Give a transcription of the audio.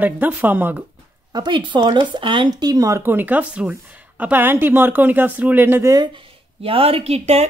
தான் ஃபார்ம் ஆகும். அப்போ it follows anti Markovnikov's rule. அப்போ ஆன்டி மார்க்கோனிகாஃப்ஸ் ரூல் என்னது? யாருக்கிட்ட